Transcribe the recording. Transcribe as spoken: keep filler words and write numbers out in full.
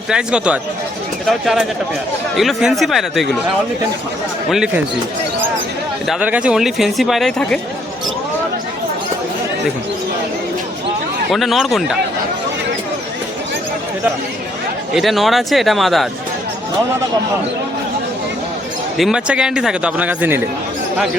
Price কত আছে? এটাও চার হাজার টাকা পেয়ার। এগুলো ফেন্সি পায়রা তো এগুলো? হ্যাঁ, only fancy. Only fancy. দাদার কাছে অনলি ফেন্সি পায়রাই থাকে। দেখুন, কোনটা নর, কোনটা? এটা। এটা নর আছে, এটা মাদা আছে। নর্মাদা কনফার্ম। ডিম বাচ্চা গ্যারান্টি থাকে তো আপনার কাছে নিলে? হ্যাঁ।